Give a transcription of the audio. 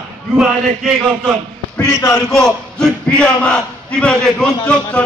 युवाहरूले के गर्छन्? पीडितहरूको जुन पीडामा तिमीहरूले रोमचोक।